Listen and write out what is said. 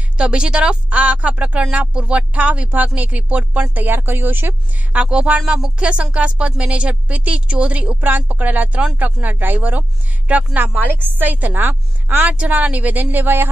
તો બીજી તરફ આ આખા પ્રકરણના પુરવઠા વિભાગને એક રિપોર્ટ પણ તૈયાર કર્યો છે. આ કૌભાંડમાં મુખ્ય શંકાસ્પદ મેનેજર પ્રીતિ ચૌધરી ઉપરાંત પકડાયેલા 3 ટ્રકના ડ્રાઈવરો, ટ્રકના માલિક સહિતના 8 જણાના નિવેદન લેવાયા.